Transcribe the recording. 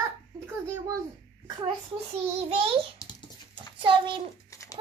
Because it was Christmas Eve, so we